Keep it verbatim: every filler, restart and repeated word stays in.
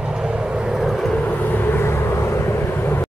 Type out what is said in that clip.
(no speech)